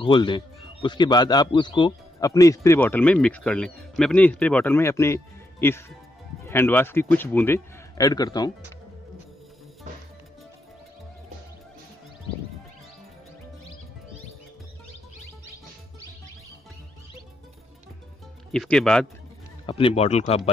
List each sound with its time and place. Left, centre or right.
0.0 s a man's voice: centre
18.5 s speech: centre
19.6 s speech: left